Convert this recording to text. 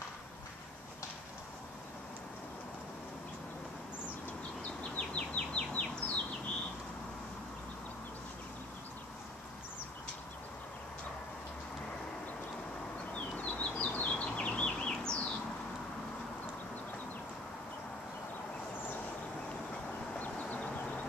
(no speech)